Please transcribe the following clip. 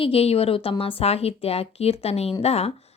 ಹೀಗೆ ಇವರು ತಮ್ಮ ಸಾಹಿತ್ಯ ಕೀರ್ತನೆಯಿಂದ.